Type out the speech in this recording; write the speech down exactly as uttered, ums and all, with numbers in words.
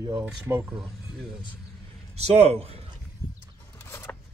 uh, smoker is. So.